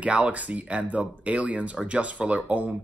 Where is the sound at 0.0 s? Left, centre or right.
Right.